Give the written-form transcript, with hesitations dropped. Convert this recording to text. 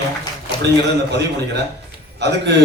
அப்படிங்கிறத நான் பதிவு பண்ணிக்கிறேன். அதுக்கு.